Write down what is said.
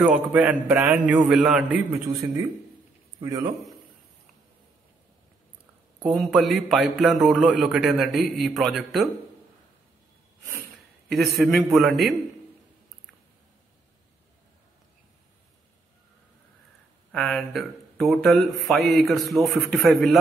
Occupy and brand new villa అండి మీరు చూసింది వీడియోలో. కొంపల్లి పైప్ లైన్ రోడ్లో లొకేట్ అయిందండి ఈ ప్రాజెక్ట్. ఇది స్విమ్మింగ్ పూల్ అండి. And total 5 ఏకర్స్లో 55 villa.